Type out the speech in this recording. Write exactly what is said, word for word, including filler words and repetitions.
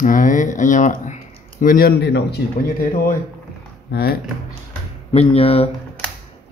Đấy anh em ạ, nguyên nhân thì nó cũng chỉ có như thế thôi. Đấy, mình uh,